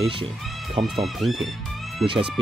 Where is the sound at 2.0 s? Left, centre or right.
Right.